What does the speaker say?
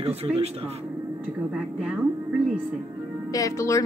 Go through their stuff. To go back down, release it. Yeah, I have to learn.